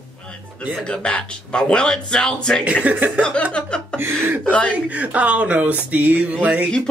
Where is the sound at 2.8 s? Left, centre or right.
Right.